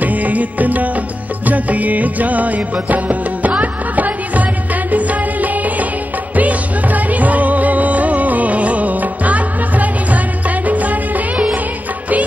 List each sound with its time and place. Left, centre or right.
0.0 s music: right